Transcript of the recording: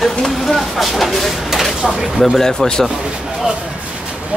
Ik ben blij voor ze.